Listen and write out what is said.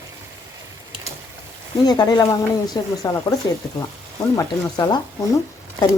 நீங்கள் கடையில் வாங்கின இன்ஸ்டன்ட் மசாலா கூட சேர்த்துக்கலாம். ஒன்று மட்டன் மசாலா, ஒன்று கறி.